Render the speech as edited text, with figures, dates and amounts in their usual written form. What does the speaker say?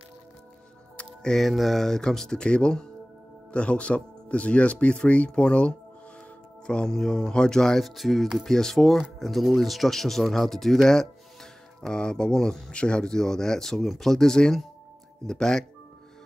And it comes to the cable that hooks up. There's a USB 3.0 from your hard drive to the PS4, and the little instructions on how to do that. But I want to show you how to do all that. So we're going to plug this in the back.